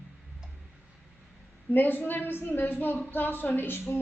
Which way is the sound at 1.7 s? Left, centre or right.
Left.